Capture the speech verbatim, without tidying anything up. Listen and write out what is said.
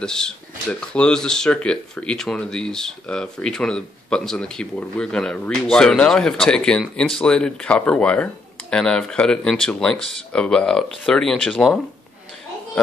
This that close the circuit for each one of these, uh, for each one of the buttons on the keyboard. We're gonna rewire. So now I have taken insulated copper wire and I've cut it into lengths of about thirty inches long.